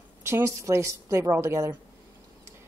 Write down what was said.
Changed the flavor altogether.